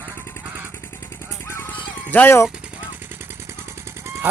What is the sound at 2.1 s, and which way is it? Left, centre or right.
Speech, left.